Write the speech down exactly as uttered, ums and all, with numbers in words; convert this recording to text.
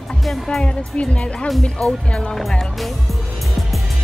Actually, I'm tired. I just feel nice. I haven't been out in a long while, okay?